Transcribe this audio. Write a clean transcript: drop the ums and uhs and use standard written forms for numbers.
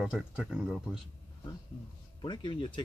I'll take the ticket and go, please. Huh? We're not giving you a ticket.